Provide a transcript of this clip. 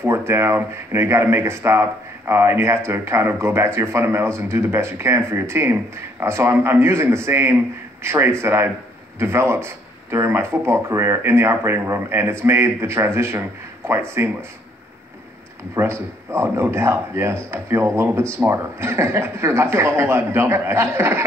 Fourth down, you got to make a stop, and you have to kind of go back to your fundamentals and do the best you can for your team. So I'm using the same traits that I developed during my football career in the operating room, and it's made the transition quite seamless. Impressive. Oh, no doubt. Yes, I feel a little bit smarter. I feel a whole lot dumber, actually.